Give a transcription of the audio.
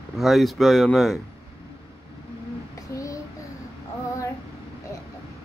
How you spell your name? P R.